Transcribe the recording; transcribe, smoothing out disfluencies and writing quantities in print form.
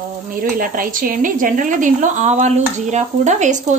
మీరు ఇలా ట్రై చేయండి. జనరల్గా దీంట్లో ఆవాలు, జీరా కూడా వేసుకోవచ్చు.